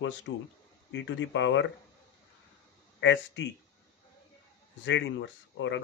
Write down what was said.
Equals to e to the power s t z inverse. और।